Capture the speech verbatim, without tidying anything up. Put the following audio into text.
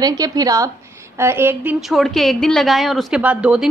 कि फिर आप एक दिन छोड़ के एक दिन लगाएं और उसके बाद दो दिन।